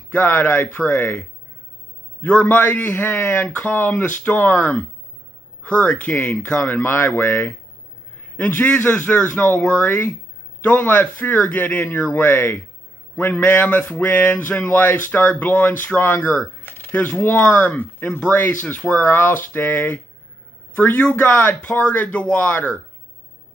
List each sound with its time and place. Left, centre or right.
0.1 s speech: left
2.2 s speech: left
9.8 s speech: left
19.0 s speech: left